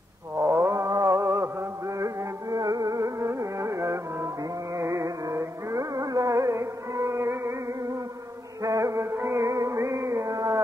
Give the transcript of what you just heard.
Ah bülbülüm bir gül ekim, şevkimi.